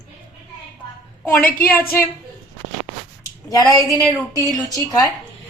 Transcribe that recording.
অনেকেই আছে যারা এই দিনে রুটি লুচি খায়।